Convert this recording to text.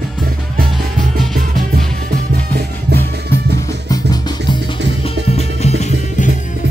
(no speech)